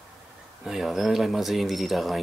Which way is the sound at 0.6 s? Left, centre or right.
Centre.